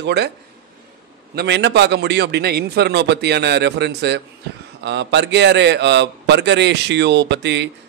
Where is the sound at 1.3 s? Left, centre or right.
Right.